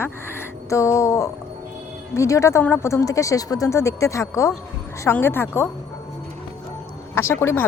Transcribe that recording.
তো ভিডিওটা তোমরা প্রথম থেকে শেষ পর্যন্ত দেখতে থাকো, সঙ্গে থাকো, আশা করি ভালো।